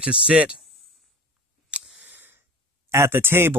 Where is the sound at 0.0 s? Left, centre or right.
Right.